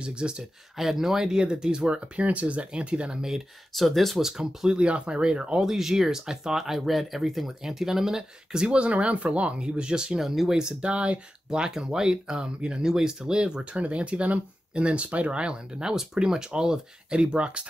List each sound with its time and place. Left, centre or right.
0.0 s speech: centre
0.4 s speech: centre
3.7 s speech: centre
4.7 s speech: right
5.6 s speech: centre
10.2 s speech: centre